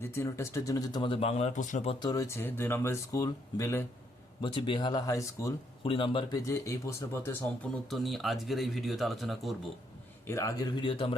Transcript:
দ্বিতীয় ইউনিট টেস্টের জন্য যে তোমাদের বাংলার প্রশ্নপত্র রয়েছে, 2 নম্বর স্কুল বেলে বলছি বেহালা হাই স্কুল, 20 নম্বর পেজে এই প্রশ্নপত্রের সম্পূর্ণ উত্তর নিয়ে আজকের এই ভিডিওতে আলোচনা করব। এর আগের ভিডিওতে আমরা